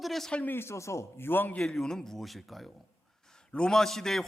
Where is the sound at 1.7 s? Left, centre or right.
Centre.